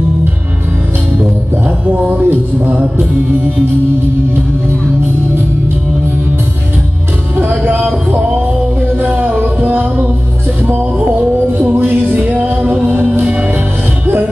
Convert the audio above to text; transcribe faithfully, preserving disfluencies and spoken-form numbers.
But that one is my baby. I got a call in Alabama, said come on home to Louisiana. And